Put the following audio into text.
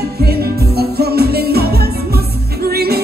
Or crumbling mothers must remain.